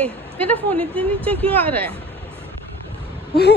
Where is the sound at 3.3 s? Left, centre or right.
Left.